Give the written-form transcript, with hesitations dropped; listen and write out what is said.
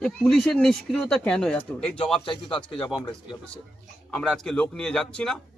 এ পুলিশের নিষ্ক্রিয়তা কেন এত? এই জবাব চাইতে তো আজকে যাবো আমরা এসপি অফিসে। আমরা আজকে লোক নিয়ে যাচ্ছি না।